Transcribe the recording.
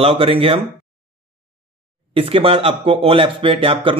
Allow करेंगे हम। इसके बाद आपको ऑल ऐप्स पे टैप करना।